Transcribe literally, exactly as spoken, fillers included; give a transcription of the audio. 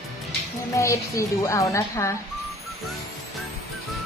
แม่แม่ FC ดูเอานะคะ